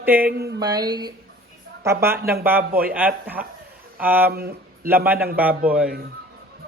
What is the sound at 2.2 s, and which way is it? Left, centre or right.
Speech, right.